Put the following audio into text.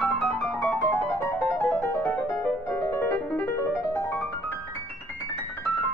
(no speech)